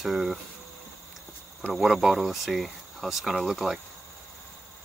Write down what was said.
To put a water bottle to see how it's gonna look like.